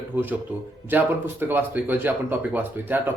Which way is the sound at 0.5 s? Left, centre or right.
Right.